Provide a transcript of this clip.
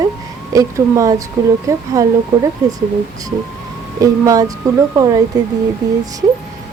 একটু মাছগুলোকে ভালো করে ভেজে নিচ্ছি। এই মাছগুলো কড়াইতে দিয়ে দিয়েছি।